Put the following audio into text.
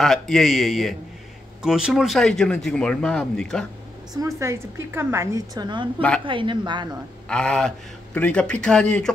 아, 예. 그 small 사이즈는 지금 얼마 합니까? Small 사이즈 피칸 12,000원, 호두파이는 10,000원. 아, 그러니까 피칸이